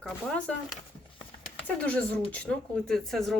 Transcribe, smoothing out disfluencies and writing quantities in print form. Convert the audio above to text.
База. Це дуже зручно, коли ти це зробиш.